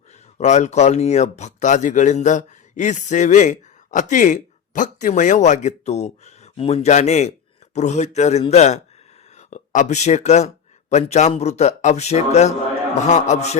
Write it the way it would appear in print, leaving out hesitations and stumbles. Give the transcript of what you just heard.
Royal ಕಾಲೋನಿಯ ಭಕ್ತಾದಿಗಳಿಂದ ಈ ಸೇವೆ ಅತಿ ಭಕ್ತಿಮಯವಾಗಿತ್ತು. ಮುಂಜಾನೆ ಪುರೋಹಿತರಿಂದ ಅಭಿಷೇಕ, ಪಂಚಾಮೃತ ಅಭಿಷೇಕ, ಮಹಾ ಅಭಿಷೇಕ.